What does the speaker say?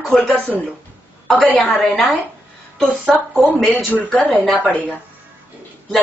खोलकर सुन लो, अगर यहाँ रहना है तो सबको मिलजुल कर रहना पड़ेगा।